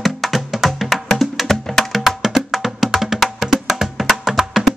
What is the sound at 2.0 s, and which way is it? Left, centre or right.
Music, centre.